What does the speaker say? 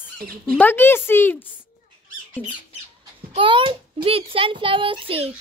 Buggy seeds. Corn with sunflower seeds.